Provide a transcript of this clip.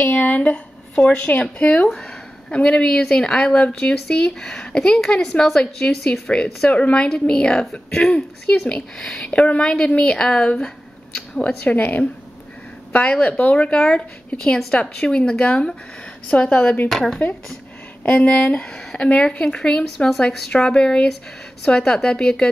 And for shampoo, I'm going to be using I Love Juicy. I think it kind of smells like juicy fruit, so it reminded me of, excuse me, it reminded me of, what's her name? Violet Beauregarde, who can't stop chewing the gum. So I thought that'd be perfect. And then American Cream smells like strawberries, so I thought that'd be a good